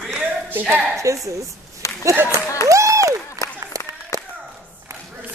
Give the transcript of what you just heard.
They have kisses. Woo!